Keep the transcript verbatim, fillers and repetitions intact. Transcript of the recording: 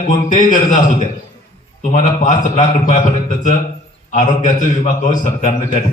कोणत्याही गरजा असू द्या, तुम्हाला पाच लाख रुपयापर्यंतचं आरोग्याचं विमा कवच सरकारने त्या.